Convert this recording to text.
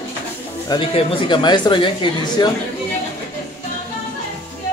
Ah, dije música maestro, ya que inició.